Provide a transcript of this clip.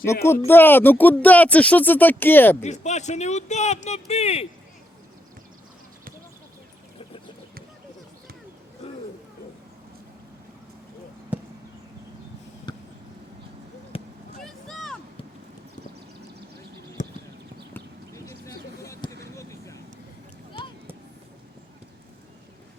Ну куда? Ну куда це? Що це таке, блін? Ти ж бачиш, що неудобно бить!